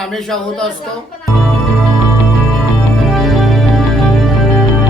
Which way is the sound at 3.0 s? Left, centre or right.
Centre.